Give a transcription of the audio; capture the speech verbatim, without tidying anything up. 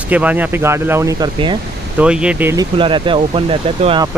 उसके बाद यहाँ पे गार्ड अलाउ नहीं करते हैं, तो ये डेली खुला रहता है, ओपन रहता है। तो यहाँ पर।